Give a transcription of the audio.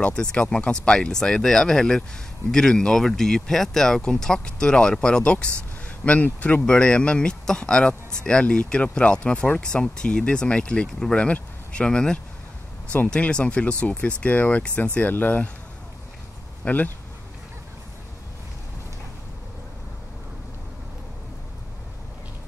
Overflatiske at man kan speile seg i det. Jeg vil heller grunne over dyphet, det er jo kontakt og rare paradoks. Men problemet mitt da, er at jeg liker å prate med folk samtidig som jeg ikke liker problemer. Skjønner du hva jeg mener? Sånne ting, liksom filosofiske og eksistensielle. Eller?